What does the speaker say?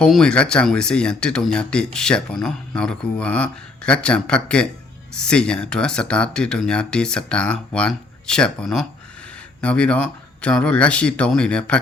ဖုန်းငွေလက်ကျန်ငွေစစ်ရန်101 #ပေါ့နော်နောက်တစ်ခုကလက်ကျန်ဖက်ကက်စစ်ရန်အတွက်*101*1 #ပေါ့နော်နောက်ပြီးတော့ကျွန်တော်တို့လက်ရှိသုံးနေတဲ့ဖက်။